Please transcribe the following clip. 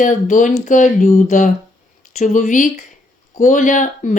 Донька Люда, чоловік Коля.